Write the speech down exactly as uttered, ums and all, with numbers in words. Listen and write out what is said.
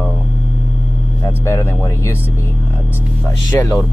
That's better than what it used to be. It's a shitload.